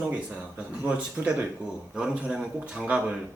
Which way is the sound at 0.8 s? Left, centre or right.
Centre.